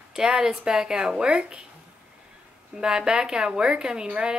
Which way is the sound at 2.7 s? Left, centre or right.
Centre.